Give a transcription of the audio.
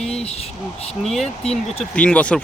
নিয়ে 3 বছর। 3 বছর।